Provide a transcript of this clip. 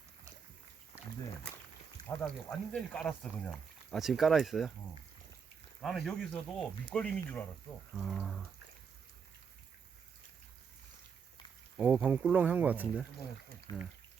근데 바닥에 완전히 깔았어 그냥. 아, 지금 깔아 있어요? 어. 나는 여기서도 밑걸림인 줄 알았어. 아. 오, 방금 꿀렁 한 것 같은데. 꿀렁했어. 네.